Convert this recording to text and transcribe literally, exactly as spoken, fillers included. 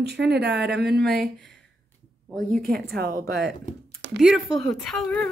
Trinidad. I'm in my, well, you can't tell, but beautiful hotel room.